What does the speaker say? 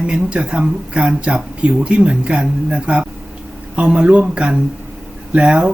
จะทำการจับผิวที่เหมือนกันนะครับ เอามาร่วมกัน แล้ว